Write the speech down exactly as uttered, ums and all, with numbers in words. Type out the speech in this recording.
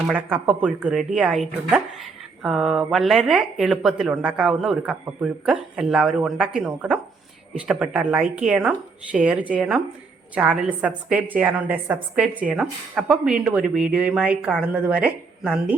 നമ്മുടെ കപ്പപ്പുഴുക്ക് റെഡി ആയിട്ടുണ്ട്. വളരെ എളുപ്പത്തിൽ ഉണ്ടാക്കാവുന്ന ഒരു കപ്പപ്പുഴുക്ക് എല്ലാവരും ഉണ്ടാക്കി നോക്കണം. ഇഷ്ടപ്പെട്ടാൽ ലൈക്ക് ചെയ്യണം, ഷെയർ ചെയ്യണം, ചാനൽ സബ്സ്ക്രൈബ് ചെയ്യാനുണ്ടെങ്കിൽ സബ്സ്ക്രൈബ് ചെയ്യണം. അപ്പം വീണ്ടും ഒരു വീഡിയോയുമായി കാണുന്നത് വരെ നന്ദി.